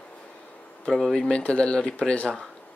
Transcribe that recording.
Probabilmente della ripresa.